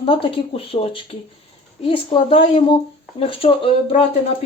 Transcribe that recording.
На такі кусочки. І складаємо, якщо брати на